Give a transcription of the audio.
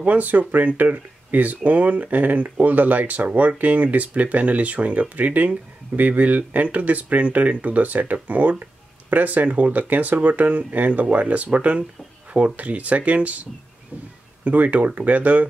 Once your printer is on and all the lights are working, display panel is showing up reading, we will enter this printer into the setup mode. Press and hold the cancel button and the wireless button for 3 seconds. Do it all together.